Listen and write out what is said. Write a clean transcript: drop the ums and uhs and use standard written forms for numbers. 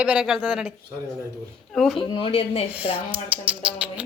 ಬೇರೆ ಕೇಳ್ತದ ನೋಡಿ. ಸರಿ, ಆಯ್ತು. ಈಗ ನೋಡಿ ಅದನ್ನ ಎಷ್ಟು ಡ್ರಾಮಾ ಮಾಡ್ತಾನಂತ ಮಮ್ಮಿ.